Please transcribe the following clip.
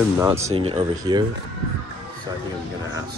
I'm not seeing it over here, so I think I'm gonna ask.